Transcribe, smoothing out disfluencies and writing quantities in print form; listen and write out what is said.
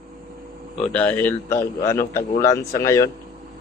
So dahil tag-ulan sa ngayon.